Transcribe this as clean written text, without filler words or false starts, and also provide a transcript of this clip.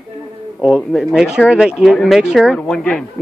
Well, make sure that you make sure. One game.